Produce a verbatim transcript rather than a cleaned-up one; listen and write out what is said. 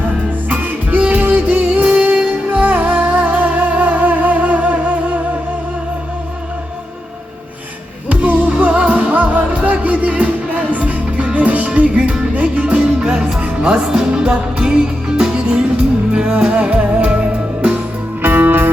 Gidilmez. Bu baharda gidilmez, güneşli günde gidilmez, aslında hiç gidilmez.